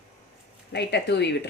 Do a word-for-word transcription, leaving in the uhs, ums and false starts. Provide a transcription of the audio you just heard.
லைட்டாக தூவி விட்டுரு.